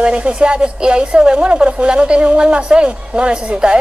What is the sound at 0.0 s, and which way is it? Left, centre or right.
A woman's voice, right.